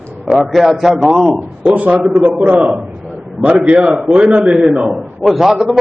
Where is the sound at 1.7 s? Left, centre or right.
Right.